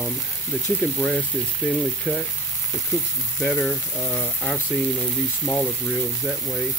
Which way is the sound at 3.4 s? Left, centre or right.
Centre.